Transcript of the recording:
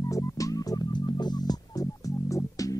(no speech)